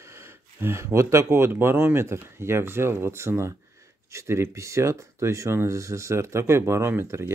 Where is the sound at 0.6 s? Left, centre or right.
Right.